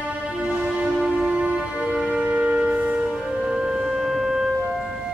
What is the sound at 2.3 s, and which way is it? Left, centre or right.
Music, right.